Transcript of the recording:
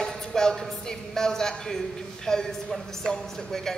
To welcome Stephen Melzac, who composed one of the songs that we're going